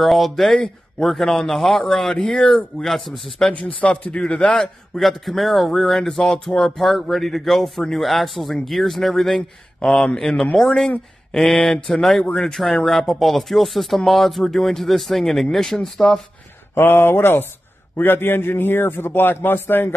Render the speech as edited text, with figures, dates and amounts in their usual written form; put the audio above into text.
All day working on the hot rod here. We got some suspension stuff to do to that. We got the Camaro rear end is all tore apart, ready to go for new axles and gears and everything in the morning. And tonight we're going to try and wrap up all the fuel system mods we're doing to this thing and ignition stuff. What else? We got the engine here for the black Mustang.